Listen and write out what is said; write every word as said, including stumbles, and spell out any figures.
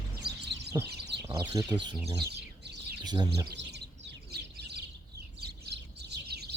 Hıh, afiyet olsun benim güzelim.